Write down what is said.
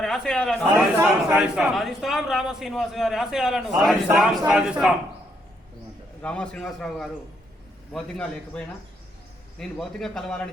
ఆశయాలను సాధిస్తాం, సాధిస్తాం. సాధిస్తాం. రామ శ్రీనివాస్ గారి ఆశయాలను సాధిస్తాం, సాధిస్తాం. రామా శ్రీనివాసరావు గారు భౌతికంగా లేకపోయినా నేను భౌతికంగా కలవాలని.